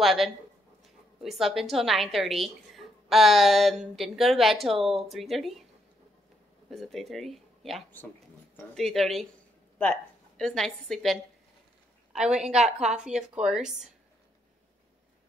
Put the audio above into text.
11. We slept until 9:30. Didn't go to bed till 3:30. Was it 3:30? Yeah. Something like that. 3:30. But it was nice to sleep in. I went and got coffee, of course.